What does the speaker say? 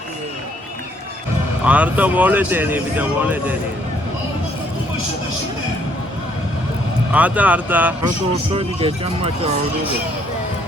Arda voley deniyor, bir de voley deniyor. Hadi Arda. Arda olsaydı geçen maçı aldıydı.